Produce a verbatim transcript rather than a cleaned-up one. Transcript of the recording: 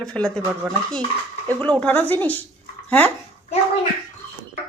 ফেলাতে পারবো না কি? এগুলো উঠানো জিনিস? হ্যাঁ।